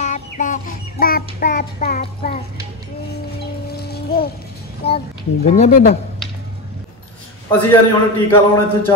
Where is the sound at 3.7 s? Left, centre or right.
Left.